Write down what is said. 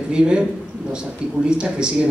Escribe los articulistas que siguen.